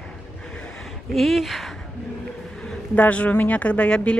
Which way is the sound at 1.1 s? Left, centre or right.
Centre.